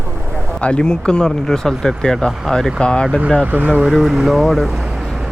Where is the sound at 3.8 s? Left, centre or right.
Centre.